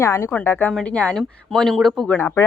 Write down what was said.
ഞാൻ കൊണ്ടാക്കാൻ വേണ്ടി ഞാനും മോനും കൂടെ പോവുകയാണ്.